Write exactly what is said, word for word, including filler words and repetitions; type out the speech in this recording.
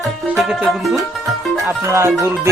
সেক্ষেত্রে কিন্তু আপনারা গরু।